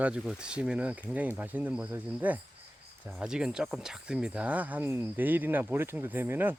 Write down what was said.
가지고 드시면은 굉장히 맛있는 버섯인데, 자, 아직은 조금 작습니다. 한 내일이나 모레 정도 되면은.